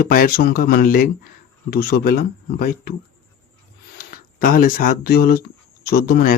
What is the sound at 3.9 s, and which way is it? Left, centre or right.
Speech, left.